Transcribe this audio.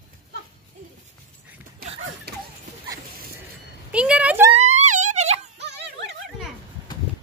இங்க ராஜா.